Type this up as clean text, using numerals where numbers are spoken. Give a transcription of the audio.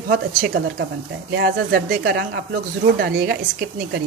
बहुत अच्छे कलर का बनता है। लिहाजा जर्दे का रंग आप लोग ज़रूर डालिएगा, स्किप नहीं करिएगा।